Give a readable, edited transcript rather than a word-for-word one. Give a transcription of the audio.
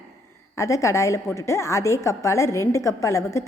அதை கடாயில் போட்டுட்டு அதே கப்பால் 2 கப் அளவுக்கு.